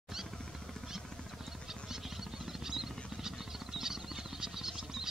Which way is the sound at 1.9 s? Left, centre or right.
Centre.